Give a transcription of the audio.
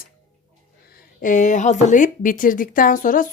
Hazırlayıp bitirdikten sonra.